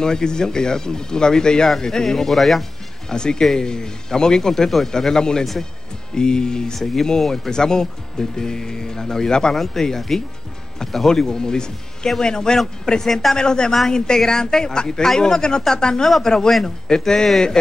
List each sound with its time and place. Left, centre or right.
0.0 s speech: centre
3.1 s a man's voice: centre
5.4 s speech: centre
6.1 s a man's voice: centre
13.4 s a man's voice: centre